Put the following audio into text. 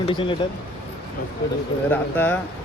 Invitation letter. तर आता.